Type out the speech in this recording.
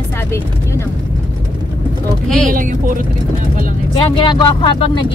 Sabi, yun ang okay. Hindi na lang yung puro trip na walang Kaya ang ginagawa ko habang nag